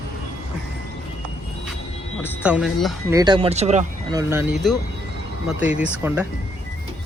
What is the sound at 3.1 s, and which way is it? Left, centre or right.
Speech, centre.